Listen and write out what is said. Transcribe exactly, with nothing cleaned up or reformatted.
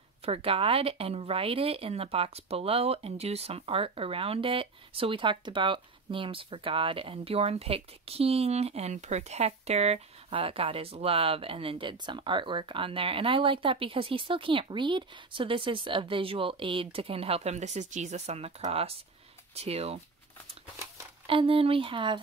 for God and write it in the box below and do some art around it. So we talked about names for God, and Bjorn picked King and Protector, uh, God is Love, and then did some artwork on there. And I like that because he still can't read, so this is a visual aid to kind of help him. This is Jesus on the cross too. And then we have